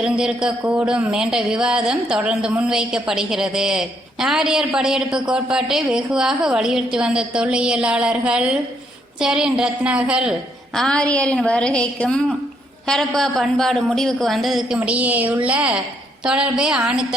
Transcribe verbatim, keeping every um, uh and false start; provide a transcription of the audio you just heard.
இருந்திருக்கக்கூடும் என்ற விவாதம் தொடர்ந்து முன்வைக்கப்படுகிறது. ஆரியர் படையெடுப்பு கோட்பாட்டை வெகுவாக வலியுறுத்தி வந்த தொல்லியலாளர்கள் செரின் ரத்னாகர் ஆரியரின் வருகைக்கும் ஹரப்பா பண்பாடு முடிவுக்கு வந்ததுக்கும் இடையேயுள்ள தொடர்பை ஆணித்த.